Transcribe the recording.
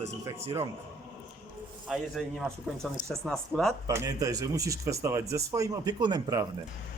Dezynfekcji rąk. A jeżeli nie masz ukończonych 16 lat? Pamiętaj, że musisz kwestować ze swoim opiekunem prawnym.